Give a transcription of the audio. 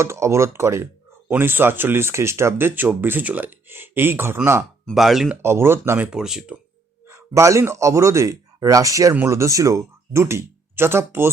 অবরোধ করে 1948 খ্রিস্টাব্দের 24শে জুলাই। এই ঘটনা বার্লিন অবরোধ নামে পরিচিত। বার্লিন অবরোধে রাশিয়ার মূল উদ্দেশ্য ছিল দুটি, যথা।